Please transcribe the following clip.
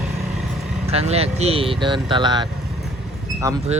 ครั้งแรกที่เดินตลาด อำเภอ